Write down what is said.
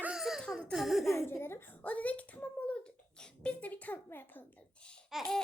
Kendimizi tanıtalım bence dedim. O dedi ki tamam olur dedi. Biz de bir tanıtma yapalım dedim. Evet.